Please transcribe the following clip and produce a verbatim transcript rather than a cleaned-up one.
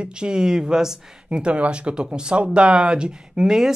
Positivas, então eu acho que eu tô com saudade. Nesse